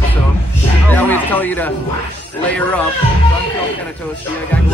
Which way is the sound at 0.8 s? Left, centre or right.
Centre.